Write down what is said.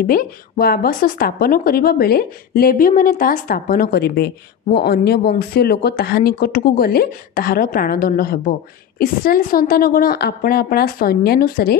ଓ ଆବାସ ସ୍ଥାପନ କରିବା ବେଳେ ଲେବୀୟମାନେ ତାହା ସ୍ଥାପନ କରିବେ ଓ ଅନ୍ୟ ବଂଶୀୟ ଲୋକ ତାହା ନିକଟକୁ ଗଲେ ତାହାର ପ୍ରାଣଦଣ୍ଡ ହେବ। ଇସ୍ରାଏଲ ସନ୍ତାନଗଣ ଆପଣା ଆପଣା ସୈନ୍ୟାନୁସାରେ।